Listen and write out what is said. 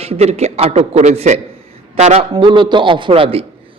আটক করেছে। তারা মূলত অপরাধী।